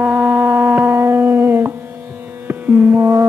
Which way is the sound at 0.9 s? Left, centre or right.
Right.